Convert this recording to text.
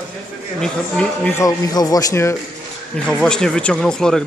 Michał właśnie wyciągnął chlorek.